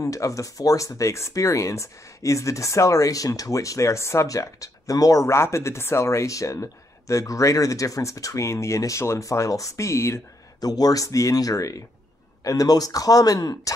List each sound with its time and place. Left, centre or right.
0.0 s speech: left
10.6 s speech: left